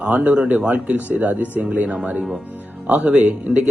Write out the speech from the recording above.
ஆண்டவருடைய வாழ்க்கையில் செய்த அதிசயங்களை நாம் அறிவோம். ஆகவே இன்றைக்கு